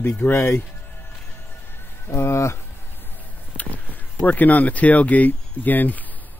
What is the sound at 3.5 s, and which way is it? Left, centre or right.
Speech, left.